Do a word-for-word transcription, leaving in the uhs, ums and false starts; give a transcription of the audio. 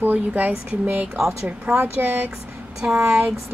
You guys can make altered projects, tags,